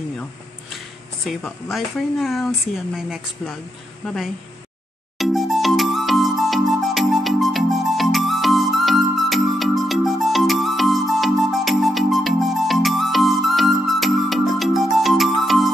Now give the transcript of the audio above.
Inyo. Sige po. Bye for now. See you on my next vlog. Bye-bye.